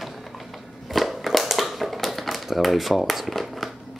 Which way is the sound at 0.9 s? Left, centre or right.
Centre.